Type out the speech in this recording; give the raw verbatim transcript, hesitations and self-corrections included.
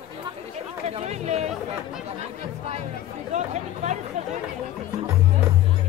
Kenn ich persönlich. So, kenn ich beides persönlich.